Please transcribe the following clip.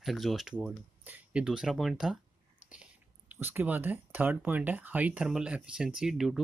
Exhaust valve. ये दूसरा point था। उसके बाद है थर्ड पॉइंट है high thermal efficiency due to